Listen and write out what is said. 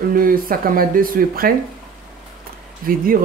Le sacamadesu est prêt. Veut dire